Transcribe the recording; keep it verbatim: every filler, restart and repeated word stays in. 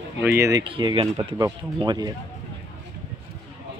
और ये देखिए गणपति बप्पा मोरिया।